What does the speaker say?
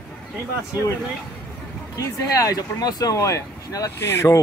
Tem bacia também. R$ 15 a promoção, olha. Chinela Kenner. Show.